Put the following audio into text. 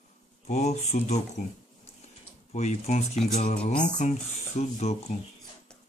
По судоку. По японским головоломкам судоку.